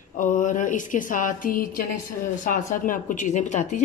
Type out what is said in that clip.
और इसके साथ ही चलें साथ साथ मैं आपको चीज़ें बताती।